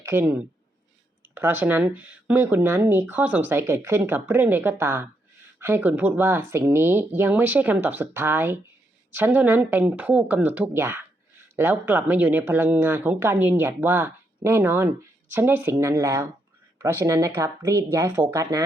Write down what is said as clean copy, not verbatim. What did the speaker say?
ขึ้น เพราะฉะนั้นเมื่อคุณนั้นมีข้อสงสัยเกิดขึ้นกับเรื่องใดก็ตาม ให้คุณพูดว่าสิ่งนี้ยังไม่ใช่คำตอบสุดท้าย ฉันเท่านั้นเป็นผู้กำหนดทุกอย่าง แล้วกลับมาอยู่ในพลังงานของการยืนหยัดว่า แน่นอน ฉันได้สิ่งนั้นแล้ว เพราะฉะนั้นนะครับ รีบย้ายโฟกัสนะ